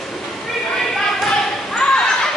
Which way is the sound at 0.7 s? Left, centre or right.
Centre.